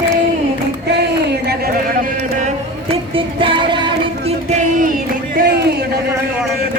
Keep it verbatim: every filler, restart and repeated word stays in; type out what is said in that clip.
തിത്തൈ.